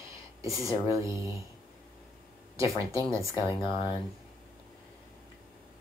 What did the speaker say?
This is a really different thing that's going on.